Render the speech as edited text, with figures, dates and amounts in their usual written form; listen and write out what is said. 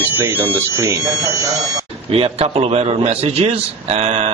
Displayed on the screen. We have a couple of error messages.